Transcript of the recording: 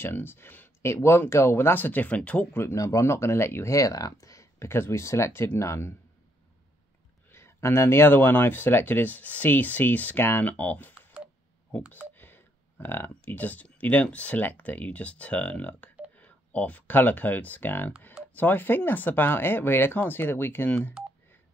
It won't go, well, that's a different talk group number. I'm not going to let you hear that because we've selected none. And then the other one I've selected is CC scan off. Oops. You don't select it, you just turn, look, off, color code scan. So I think that's about it, really. I can't see that we can